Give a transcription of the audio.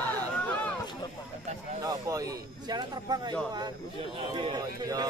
Sopo iki? Siaran terbang ayo. Oh iya.